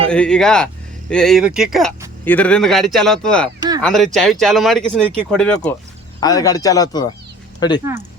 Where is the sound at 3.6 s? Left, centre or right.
Centre.